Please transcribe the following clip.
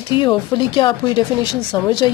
थी। होपफुली कि आपको ये डेफिनेशन समझ आई।